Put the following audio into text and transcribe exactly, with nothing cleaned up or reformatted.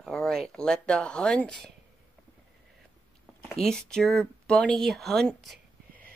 Alright, let the hunt, Easter Bunny hunt.